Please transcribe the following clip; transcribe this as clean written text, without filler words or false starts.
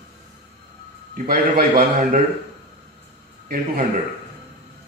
Divided by 100 into 100.